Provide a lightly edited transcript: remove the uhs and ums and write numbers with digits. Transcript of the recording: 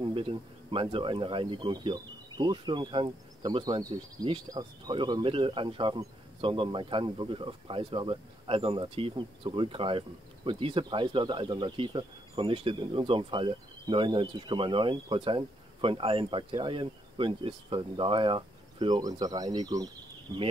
Mitteln man so eine Reinigung hier durchführen kann. Da muss man sich nicht erst teure Mittel anschaffen, sondern man kann wirklich auf preiswerte Alternativen zurückgreifen. Und diese preiswerte Alternative vernichtet in unserem Falle 99,9% von allen Bakterien und ist von daher für unsere Reinigung mehr.